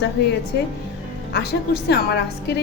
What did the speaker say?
হয়েছে। আশা করছি আমার আজকের।